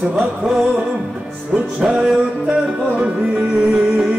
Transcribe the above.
Svakom slučaju te volim.